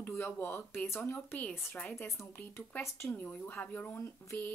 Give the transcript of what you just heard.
Do your work based on your pace, right? There's nobody to question you. You have your own way.